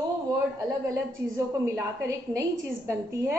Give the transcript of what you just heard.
Word अलग अलग चीज़ों को मिलाकर एक नई चीज़ बनती है।